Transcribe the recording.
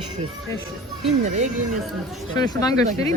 500. 500. 1000 liraya giyiniyorsunuz işte. Şöyle şuradan göstereyim.